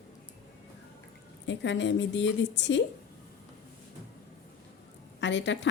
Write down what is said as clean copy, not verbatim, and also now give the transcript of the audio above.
এখানে আমি দিয়ে দিচ্ছি। আর এটা।